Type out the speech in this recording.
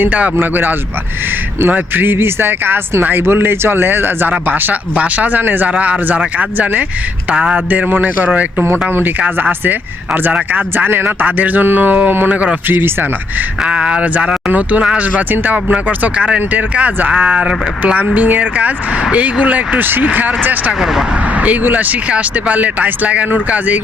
চিন্তা ভাবনা করে আসবা, নয় ফ্রি ভিসায় কাজ নাই বললেই চলে। যারা বাসা বাসা জানে যারা, আর যারা কাজ জানে তাদের মনে করো একটু মোটামুটি কাজ আছে, আর যারা কাজ জানে না তাদের জন্য মনে করো ফ্রি ভিসা না। আর যারা নতুন আসবা চিন্তা ভাবনা করছো কারেন্টের কাজ আর প্লাম্বিংয়ের কাজ, এইগুলো একটু শিখার চেষ্টা করবা। এইগুলা শিখে আসতে পারলে টাইলস লাগানোর কাজ। এই।